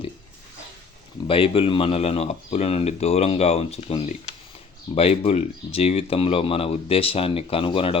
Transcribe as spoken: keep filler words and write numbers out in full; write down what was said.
Bible మనలను అప్పుల నుండి దూరంగా ఉంచుతుంది. బైబిల్ జీవితంలో మన ఉద్దేశాన్ని కనుగొనడం.